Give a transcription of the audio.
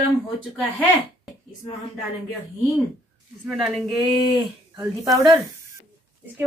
गर्म हो चुका है, इसमें हम डालेंगे हींग, इसमें डालेंगे हल्दी पाउडर। इसके।